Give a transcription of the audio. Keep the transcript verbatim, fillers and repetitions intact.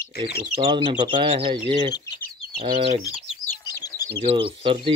एक उस्ताद ने बताया है ये जो सर्दी।